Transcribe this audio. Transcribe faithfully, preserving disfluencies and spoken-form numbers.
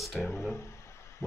Stamina.